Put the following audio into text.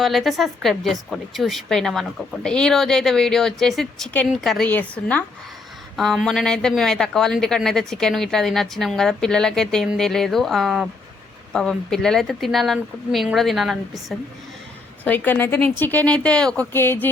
వాళ్ళైతే సబ్స్క్రైబ్ చేసుకోండి, చూసిపోయినాం అనుకోకుండా. ఈ రోజు అయితే వీడియో వచ్చేసి చికెన్ కర్రీ చేస్తున్నా. మొన్ననైతే మేమైతే అక్క వాళ్ళ ఇంటికాడనైతే చికెన్ ఇట్లా తినొచ్చినాం కదా. పిల్లలకైతే ఏం తెలియదు, పాపం పిల్లలైతే తినాలనుకుంటే మేము కూడా తినాలనిపిస్తుంది. సో ఇక్కడనైతే నేను చికెన్ అయితే 1 కేజీ.